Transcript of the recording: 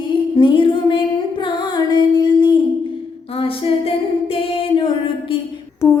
നീറുമെൻ പ്രാണനിൽ നീ ആശതൻ തേനൊഴുക്കി.